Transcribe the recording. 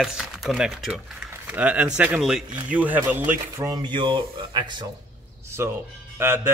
Connect to. And secondly, you have a leak from your axle. So.